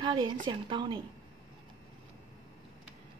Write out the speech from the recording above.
他联想到你。